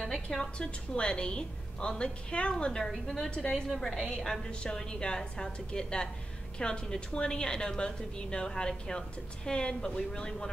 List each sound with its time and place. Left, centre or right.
0.1 s a woman's voice: centre
3.6 s a woman's voice: centre